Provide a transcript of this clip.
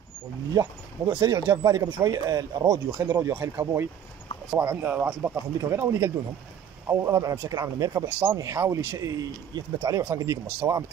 وياه موضوع سريع جاء في بالي قبل شوي، الروديو، خيل الروديو، خيل الكابوي، سواء عندنا رعاة البقر في أمريكا وغيرها أو اللي يقلدونهم أو ربعنا بشكل عام، لما يركب حصان يحاول يثبت عليه وحصان قد يقمص، سواء.